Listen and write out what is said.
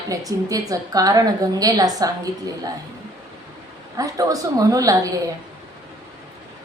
आपल्या चिंतेचं कारण गंगेला सांगितलेलं आहे. अष्टवसू म्हणू लागले.